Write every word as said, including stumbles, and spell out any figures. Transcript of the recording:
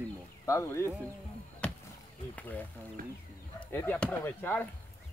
Está durísimo. Y pues, Está durísimo. Es de aprovechar.